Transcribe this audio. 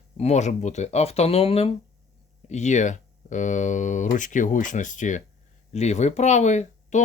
Може бути автономним, є ручки гучності лівий, правий.